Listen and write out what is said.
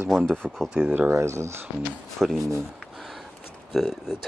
One difficulty that arises when putting the